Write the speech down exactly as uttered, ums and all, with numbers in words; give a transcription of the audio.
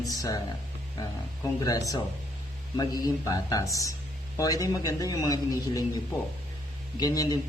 Sa uh, Kongreso, magiging patas. O edi maganda yung mga hinihiling niyo po. Ganyan din.